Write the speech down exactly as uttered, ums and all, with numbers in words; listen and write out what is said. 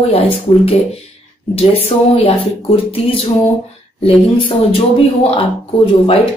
या स्कूल के ड्रेस हो या फिर कुर्तीज हो, लेगिंग्स हो, जो भी हो, आपको जो व्हाइट।